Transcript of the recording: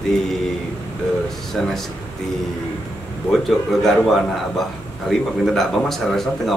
Di sanes di bojo garwana Abah kalima pinter da Abah mah saleresna teu.